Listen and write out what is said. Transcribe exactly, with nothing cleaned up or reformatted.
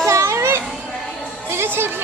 Is it taking?